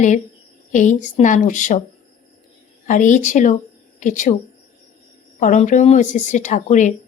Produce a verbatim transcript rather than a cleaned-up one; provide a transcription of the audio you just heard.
এই স্নান উৎসব। আর এই ছিল কিছু পরম প্রেমময় শ্রী শ্রী ঠাকুরের।